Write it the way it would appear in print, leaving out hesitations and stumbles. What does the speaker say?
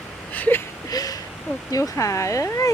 6 ยูคาเอ้ย